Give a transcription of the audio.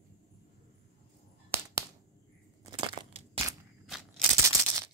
(no speech)